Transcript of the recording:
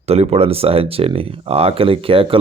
తొలగిపోవడానికి సహాయం చేయండి. ఆకలి కేకలు.